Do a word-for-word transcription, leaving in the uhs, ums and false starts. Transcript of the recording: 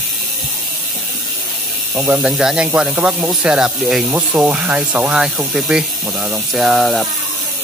Vâng, và em đánh giá nhanh qua đến các bác mẫu xe đạp địa hình Mosso hai sáu hai không T P, một dòng xe đạp.